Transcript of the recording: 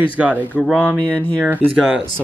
He's got a gourami in here. He's got some